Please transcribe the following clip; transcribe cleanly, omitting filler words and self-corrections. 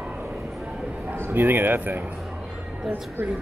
What do you think of that thing? That's pretty.